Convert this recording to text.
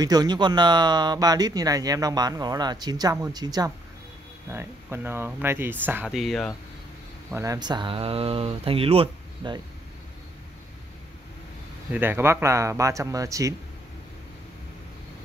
Bình thường những con 3 lít như này thì em đang bán của nó là 900, hơn 900. Đấy, còn hôm nay thì xả thì gọi là em xả thanh lý luôn. Đấy. Thì để các bác là 390.